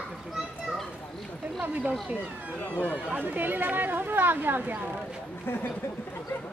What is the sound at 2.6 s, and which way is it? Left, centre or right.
Speech, left.